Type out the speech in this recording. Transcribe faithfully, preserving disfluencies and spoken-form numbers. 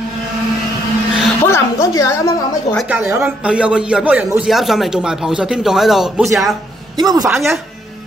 好啦，唔講住啊！啱啱阿 Michael 喺隔離，啱啱佢有個意外，不過人冇事啊，上嚟做埋旁述添，仲喺度，冇事啊？點解會反嘅？